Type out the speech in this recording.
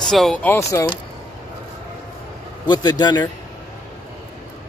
So also with the Dunner,